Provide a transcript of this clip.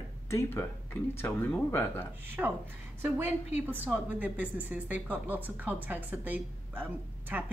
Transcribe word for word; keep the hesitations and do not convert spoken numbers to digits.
Deepa, can you tell me more about that? Sure. So when people start with their businesses, they've got lots of contacts that they um, tap.